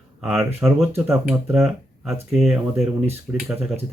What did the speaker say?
আর সর্বোচ্চ তাপমাত্রা আজকে আমাদের 19-20-র কাছাকাছি।